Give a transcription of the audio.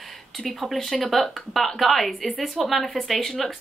to be publishing a book. But guys, is this what manifestation looks